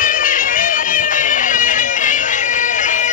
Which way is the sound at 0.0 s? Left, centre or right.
Left.